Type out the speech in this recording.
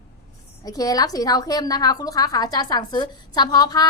โอเค รับสีเทาเข้มนะคะ คุณลูกค้าขาจะสั่งซื้อเฉพาะผ้า